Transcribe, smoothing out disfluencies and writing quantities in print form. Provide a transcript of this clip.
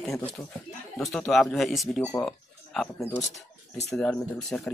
हैं दोस्तों। तो आप जो है इस वीडियो को आप अपने दोस्त रिश्तेदार में जरूर शेयर करिए।